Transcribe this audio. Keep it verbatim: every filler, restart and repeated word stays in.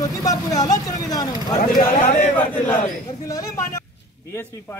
జ్యోతిబా పూలే ఆలోచన విధానం వర్ధిల్లాలి, వర్ధిల్లాలి. మాన్య. BSP party.